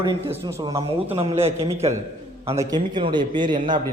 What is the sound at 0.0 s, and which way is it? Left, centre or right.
A man's voice, centre.